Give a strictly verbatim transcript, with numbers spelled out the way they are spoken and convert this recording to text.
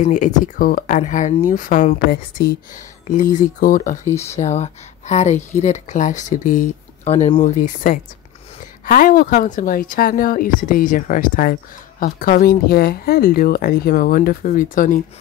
Etiko and her newfound bestie Lizzy Gold Official had a heated clash today on a movie set. Hi, welcome to my channel. If today is your first time of coming here, hello, and if you're my wonderful returning